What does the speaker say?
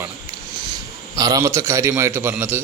ആറാമത്തെ കാര്യമായിട്ട് പറഞ്ഞത്.